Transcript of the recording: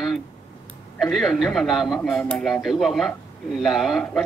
Em biết rồi, nếu mà là tử vong á là bác.